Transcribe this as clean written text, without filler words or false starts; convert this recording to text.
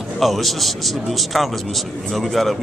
Oh, it's a boost, confidence booster. You know, we